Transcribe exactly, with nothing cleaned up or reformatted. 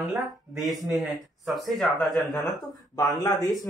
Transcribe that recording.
बांग्लादेश में है। सबसे ज्यादा जनघनत्व बांग्लादेश।